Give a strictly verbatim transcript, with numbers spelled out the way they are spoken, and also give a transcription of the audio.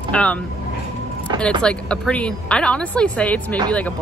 Um, and it's like a pretty, I'd honestly say it's maybe like a